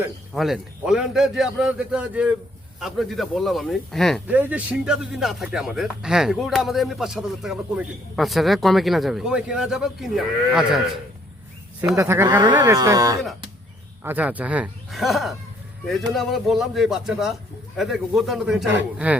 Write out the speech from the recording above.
Holland. হল্যান্ডের যে আপনার যেটা, যে আপনার যেটা বললাম আমি, যে এই যে শিংটা যদি না থাকে আমাদের, এই গরুটা আমাদের এমনি 5-7 হাজার টাকা আমরা কমে কিনি। 5-7 হাজার কমে কিনা যাবে। কমে কেনা যাবে, কিনি আমরা। আচ্ছা আচ্ছা, সিংটা থাকার কারণে রেটটা। না। আচ্ছা আচ্ছা, হ্যাঁ। হ্যাঁ, এই জন্য আমরা বললাম যে এই বাচ্চাটা, এই দেখো গোদানটা থেকে চার আঙুল।